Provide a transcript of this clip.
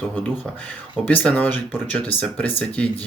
Духа. Опісля належить поручитися Пресвятій.